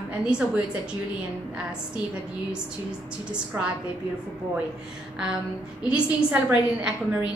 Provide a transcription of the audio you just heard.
And these are words that Julie and Steve have used to describe their beautiful boy. It is being celebrated in Aquamarine.